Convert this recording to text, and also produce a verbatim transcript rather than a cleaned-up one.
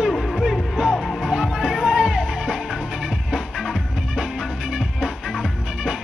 Three, four. Come on, everybody!